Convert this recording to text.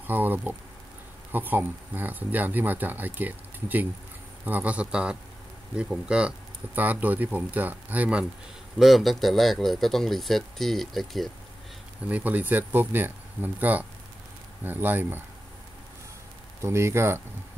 เข้าระบบ เข้าคอมนะฮะสัญญาณที่มาจาก iGate จริงๆ แล้วเราก็สตาร์ทนี่ผมก็สตาร์ทโดยที่ผมจะให้มันเริ่มตั้งแต่แรกเลยก็ต้องรีเซ็ตที่ iGate อันนี้พอรีเซ็ตปุ๊บเนี่ยมันก็ ไล่มา ตรงนี้ก็